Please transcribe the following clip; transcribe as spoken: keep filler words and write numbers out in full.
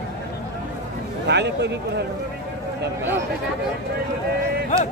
उठा ले कोई भी।